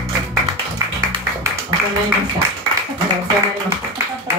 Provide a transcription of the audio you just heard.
お世話になりました。またお世話になります。